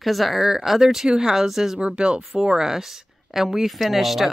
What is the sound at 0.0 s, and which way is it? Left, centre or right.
Speech, centre.